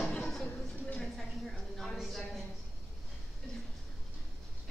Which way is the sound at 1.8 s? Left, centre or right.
Centre.